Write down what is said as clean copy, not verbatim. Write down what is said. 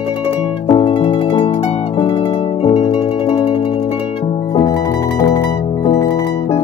(no speech)